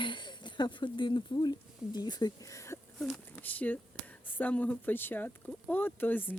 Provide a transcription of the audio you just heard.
Там один вуль білий ще з самого початку. Ото.